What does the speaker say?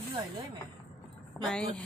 เรื่อยเลยแหม ไหม